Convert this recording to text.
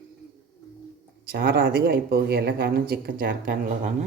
ചാറ് അധികമായി പോവുകയല്ല, കാരണം ചിക്കൻ ചേർക്കാനുള്ളതാണ്.